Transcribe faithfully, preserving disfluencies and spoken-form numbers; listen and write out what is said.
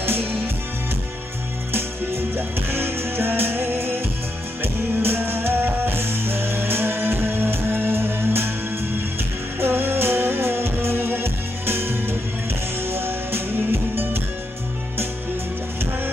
ที่จะห้ามใจ ไม่รักเธอ โอ้ ทนไม่ไหว ที่จะห้าม